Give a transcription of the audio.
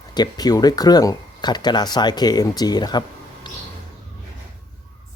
เก็บผิวด้วยเครื่องขัดกระดาษทราย KMG นะครับ